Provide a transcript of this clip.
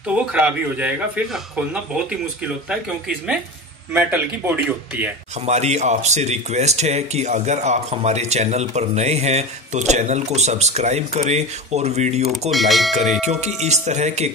तो वो खराब ही हो जाएगा, फिर खोलना बहुत ही मुश्किल होता है क्योंकि इसमें मेटल की बॉडी होती है। हमारी आपसे रिक्वेस्ट है कि अगर आप हमारे चैनल पर नए हैं तो चैनल को सब्सक्राइब करें और वीडियो को लाइक करें, क्योंकि इस तरह के।